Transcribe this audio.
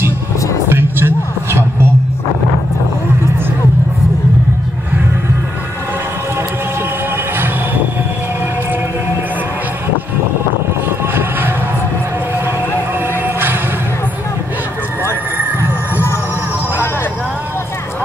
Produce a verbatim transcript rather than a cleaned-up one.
飞针传播。